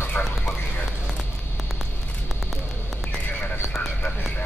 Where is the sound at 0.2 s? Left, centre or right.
Left.